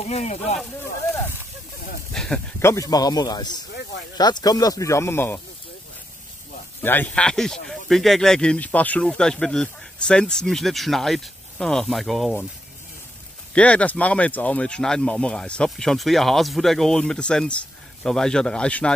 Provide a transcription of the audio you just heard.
Komm, ich mach aa mol Reis. Schatz, komm, lass mich aa mol mache. Ja, ja, ich bin gleich hin. Ich pass schon uff, dass ich mit de Sense mich net schneid. Ach, mein Gott. Gell, das mache mer jetzt aa mol. Jetzt schneide mer aa mol Reis. Hab ich schon frieher Hasefutter geholt mit de Sense. Da war ich ja der Reisschneider.